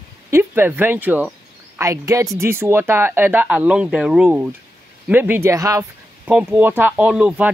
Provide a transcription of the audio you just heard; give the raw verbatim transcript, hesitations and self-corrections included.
If peradventure I get this water either along the road, maybe they have pump water all over.